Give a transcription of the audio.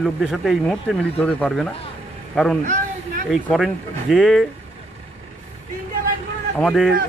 লোকদের সাথে এই মুহূর্তে মিলিত হতে পারবে না, কারণ এই কারেন্ট যে আমাদের।